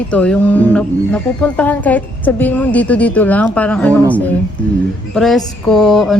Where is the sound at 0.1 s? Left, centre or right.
Centre.